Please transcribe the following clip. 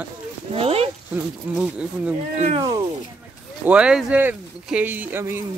Really? From the movie, from the. What is it, Katie? I mean.